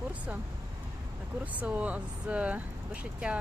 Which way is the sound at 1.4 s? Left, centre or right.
Centre.